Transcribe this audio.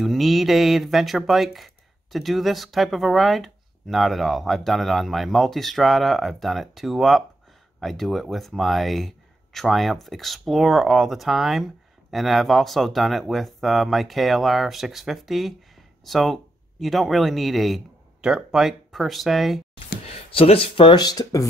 You need a adventure bike to do this type of a ride? Not at all. I've done it on my Multistrada. I've done it 2-up. I do it with my Triumph Explorer all the time. And I've also done it with my KLR 650. So you don't really need a dirt bike per se. So this first